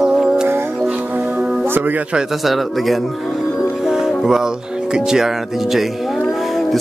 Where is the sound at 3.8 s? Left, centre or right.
Centre.